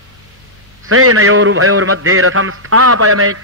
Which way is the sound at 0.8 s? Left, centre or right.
Right.